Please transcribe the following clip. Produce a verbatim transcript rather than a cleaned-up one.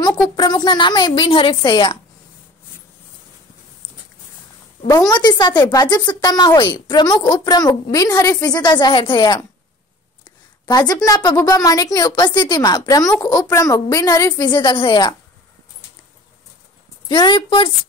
પ્રમુખ ઉપપ્રમુખના નામે બિનહરીફ થયા. બહુમતી સાથે ભાજપ સત્તામાં હોય પ્રમુખ ઉપપ્રમુખ બિનહરીફ વિજેતા જાહેર થયા. ભાજપના પબુભા માણેકની ઉપસ્થિતિમાં પ્રમુખ ઉપપ્રમુખ બિનહરીફ વિજેતા થયા. Bureau report.